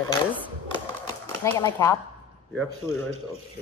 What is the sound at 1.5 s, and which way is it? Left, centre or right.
Speech, centre.